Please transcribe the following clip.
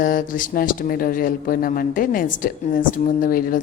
కృష్ణాష్టమి రోజు వెళ్ళిపోయినామంటే నెక్స్ట్ ముందు వీడియోలో.